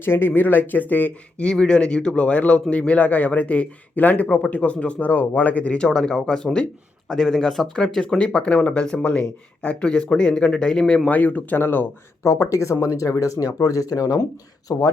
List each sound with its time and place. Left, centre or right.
0.0 s speech: left
1.5 s a man's voice: centre
5.9 s speech: centre
8.2 s speech: centre
11.1 s a man's voice: left
11.5 s speech: left
12.2 s speech: left
14.7 s speech: left